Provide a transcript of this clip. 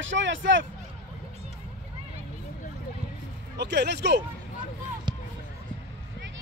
Show yourself. Okay, let's go.